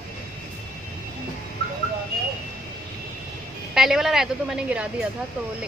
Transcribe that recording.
पहले वाला रायता तो मैंने गिरा दिया था, तो।